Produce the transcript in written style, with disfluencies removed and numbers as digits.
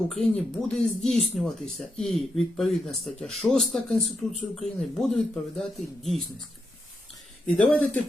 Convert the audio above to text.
Україні буде здійснюватися, і відповідна стаття 6 Конституції України буде відповідати дійсності. І давайте тепер.